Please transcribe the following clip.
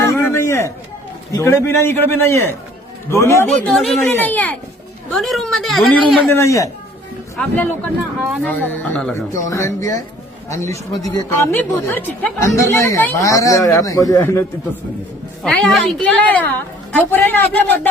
इकडे नाहीये, तिकडे बी नाही, इकडे बी नाहीये, दोन्ही दोन्ही नाही आहे. दोन्ही रूम मध्ये. दोन्ही रूम मध्ये नाही आहे. आपल्या लोकांना आणायला. ते ऑनलाईन बी आहे आणि लिस्ट मध्ये बी आहे. आम्ही बुथवर चिठ्ठ्या काढून दिल्या अंदर नाही आहे, बाहेर आहे, अंदर नाही. मध्ये आहे ना, तिथंच नाही. नाही, हा विकलेला आहे हा. जोपर्यंत आपल्या मतदार.